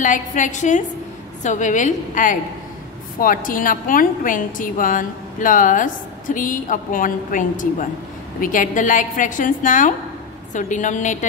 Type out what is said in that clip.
Like fractions, so we will add 14 upon 21 plus 3 upon 21. We get the like fractions now. So denominator.